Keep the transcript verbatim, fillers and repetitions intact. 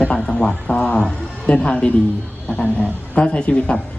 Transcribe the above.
ไปต่างจังหวัดก็เดินทางดีๆแล้วกันฮะก็ใช้ชีวิตกับ